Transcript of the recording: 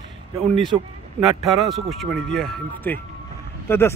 जां 1900 ना 1800 कुछ च बनी दी ऐ। ते।